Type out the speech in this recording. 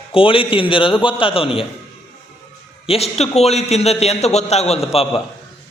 ಕೋಳಿ ತಿಂದಿರೋದು ಗೊತ್ತಾತು ಅವನಿಗೆ. ಎಷ್ಟು ಕೋಳಿ ತಿಂದತಿ ಅಂತ ಗೊತ್ತಾಗವಲ್ದು ಪಾಪ.